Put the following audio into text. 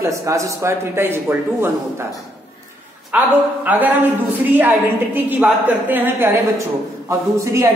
Plus cos square theta is equal to 1 होता है। अब अगर हम दूसरी आइडेंटिटी की बात करते हैं प्यारे बच्चों, और दूसरी।